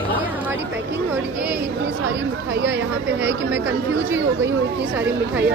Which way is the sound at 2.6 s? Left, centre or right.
Right.